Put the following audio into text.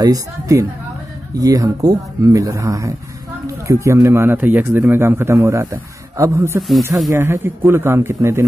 22 दिन ये हमको मिल रहा है, क्योंकि हमने माना था यक्स दिन में काम खत्म हो रहा था। अब हमसे पूछा गया है कि कुल काम कितने दिन।